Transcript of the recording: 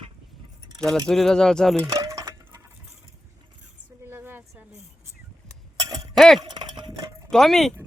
चला, चुलीला जाळ चालू आहे. चुलीला जाळ चालू आहे. हे टॉमी.